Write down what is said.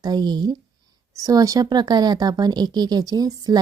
येईल. सो अशा प्रकारे आता आपण एक एक याचे.